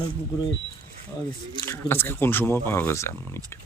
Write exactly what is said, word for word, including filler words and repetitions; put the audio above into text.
পুকুরে পাওয়া গেছে। আজকে কোন সময় পাওয়া গেছে আনুমানিক?